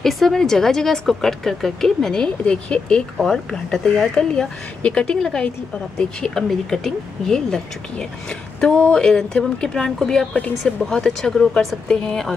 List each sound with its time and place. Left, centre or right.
0.0 s speech: centre